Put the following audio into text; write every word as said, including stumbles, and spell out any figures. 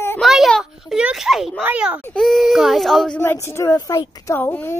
Maya, are you okay, Maya? Guys, I was meant to do a fake doll.